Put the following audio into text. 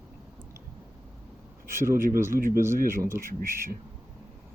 W przyrodzie bez ludzi, bez zwierząt oczywiście.